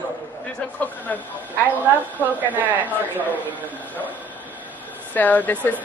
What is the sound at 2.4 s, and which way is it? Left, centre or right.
Speech, right.